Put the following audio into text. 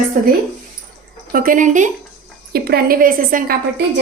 వస్తుంది. ఓకేనండి, ఇప్పుడు అన్నీ వేసేసాం కాబట్టి.